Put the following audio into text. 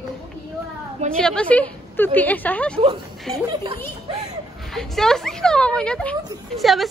Siapa sih? Tuti Saha? Siapa sih nama monyetnya? Siapa?